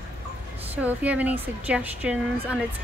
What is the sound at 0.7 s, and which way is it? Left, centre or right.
Speech, centre.